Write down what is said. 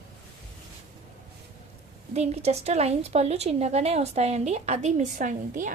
దీనికి just lines పళ్ళు చిన్నగానే వస్తాయండి, అది మిస్ అయింది.